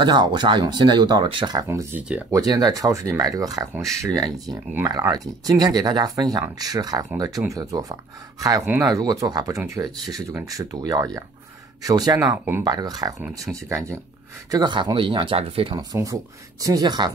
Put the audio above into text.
大家好，我是阿勇，现在又到了吃海虹的季节。我今天在超市里买这个海虹10元一斤，我买了2斤。今天给大家分享吃海虹的正确的做法。海虹呢，如果做法不正确，其实就跟吃毒药一样。首先呢，我们把这个海虹清洗干净。这个海虹的营养价值非常的丰富，清洗海。